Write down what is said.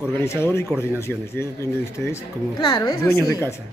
Organizadores y coordinaciones, ya depende de ustedes como Claro, eso sí. dueños de casa.